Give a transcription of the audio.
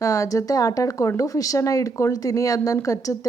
ಜೊತೆ ಆಟಾಡಿಕೊಂಡು ಫಿಶನ್ನು ಹಿಡ್ಕೊಳ್ತೀನಿ, ಅದು ನನ್ನ ಕಚ್ಚುತ್ತೆ.